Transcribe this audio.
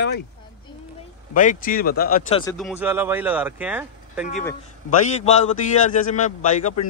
भाई भाई एक चीज बता। अच्छा सिद्धू मूसेवाला भाई लगा रखे हैं टंकी पे। भाई एक बात बताइए यार, जैसे मैं भाई का पिंड।